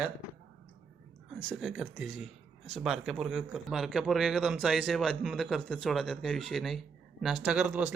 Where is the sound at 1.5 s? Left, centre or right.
Centre.